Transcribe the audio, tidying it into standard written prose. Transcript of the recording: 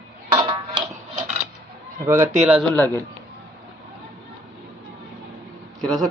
हे बघा, तेल अजून लागेल. तिला असं.